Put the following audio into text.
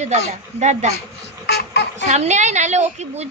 দাদা দাদা সামনে আয়, নাহলে ও কি বুঝ।